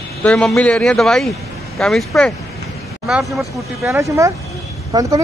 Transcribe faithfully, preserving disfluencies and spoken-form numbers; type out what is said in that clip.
तो ये मम्मी ले रही है दवाई केमिस्ट पे, मैं और सिमर स्कूटी पे है ना। सिमर ठंड तो नहीं।